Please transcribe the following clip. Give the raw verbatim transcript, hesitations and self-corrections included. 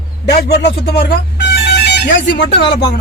டேஷ்போர்ட்லாம் சுத்தமாக இருக்கும். ஏசி மட்டும் வேலை பார்க்கணும்.